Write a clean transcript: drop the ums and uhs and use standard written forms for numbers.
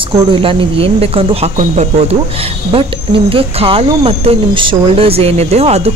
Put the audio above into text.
ಕೋಡು ಇಲ್ಲ, ನೀವು ಏನು ಬೇಕಂದ್ರೂ ಹಾಕೊಂಡು ಬರ್ಬೋದು. ಬಟ್ ನಿಮಗೆ ಕಾಲು ಮತ್ತು ನಿಮ್ಮ ಶೋಲ್ಡರ್ಸ್ ಏನಿದೆಯೋ ಅದು.